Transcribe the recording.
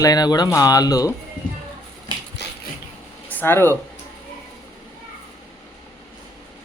అయినా కూడా మా వాళ్ళు సారు.